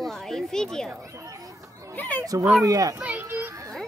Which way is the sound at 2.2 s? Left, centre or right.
Right.